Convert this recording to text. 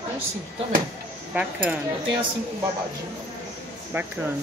Com cinto também. Bacana. Eu tenho assim com babadinho. Bacana.